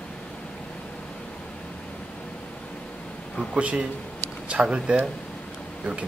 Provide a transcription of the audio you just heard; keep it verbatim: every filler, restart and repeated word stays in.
불꽃이 작을 때 이렇게.